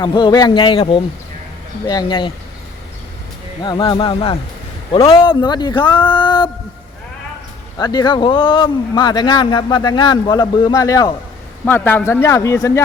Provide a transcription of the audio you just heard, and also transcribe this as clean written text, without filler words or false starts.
อำเภอแว้งใหญ่ครับผม แว้งใหญ่ มามามามาโอโลมสวัสดีครับ สวัสดีครับผม มาแต่งานครับ มาแต่งานบอระบือมาแล้ว มาตามสัญญาพี่สัญญา